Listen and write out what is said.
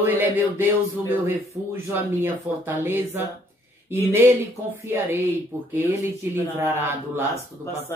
Ele é meu Deus, o meu refúgio, a minha fortaleza, e nele confiarei, porque ele te livrará do laço do passarinho.